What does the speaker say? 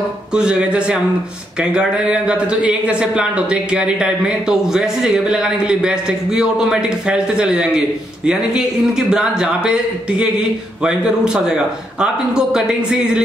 कुछ जगह जैसे हम कहीं गार्डन एरिया में जाते हैं तो एक जैसे प्लांट होते हैं क्यारी टाइप में, तो वैसी जगह पे लगाने के लिए बेस्ट है, क्योंकि ये ऑटोमेटिक फैलते चले जाएंगे, यानी कि इनकी ब्रांच जहां पे टिकेगी वहीं पे रूट्स आ जाएगा। आप इनको कटिंग से इजीली।